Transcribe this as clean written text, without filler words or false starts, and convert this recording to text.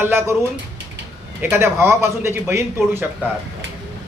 हल्ला करून एखाद्या भावापासून त्याची बहीण तोडू शकतात.